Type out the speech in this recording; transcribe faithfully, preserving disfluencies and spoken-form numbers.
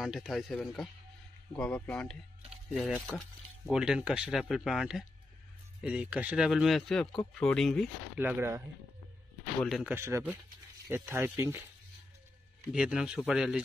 Plant है Thai seven का guava plant है। इधर है आपका golden custard Apple plant है। ये देखिए कस्टर्ड एप्पल में ऐसे आपको फ्लोरिंग भी लग रहा है, गोल्डन कस्टर्ड एप्पल। ये Thai pink Vietnam super yellow.